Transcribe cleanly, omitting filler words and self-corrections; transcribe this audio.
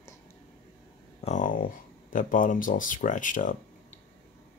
Oh, that bottom's all scratched up.